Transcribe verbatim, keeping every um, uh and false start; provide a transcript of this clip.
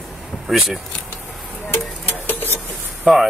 Receive. All right.